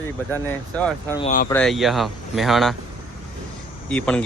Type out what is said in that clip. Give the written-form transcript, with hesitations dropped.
બધાને સવાર સવારમાં આપણે આવી ગયા હા મેહાણા. એ પણ.